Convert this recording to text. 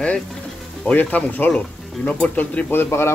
¿Eh? Hoy estamos solos y no he puesto el trípode para grabar.